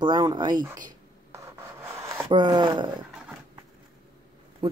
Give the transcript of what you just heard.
Brown Ike. Bruh.